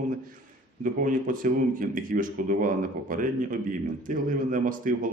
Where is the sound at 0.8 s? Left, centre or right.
Right.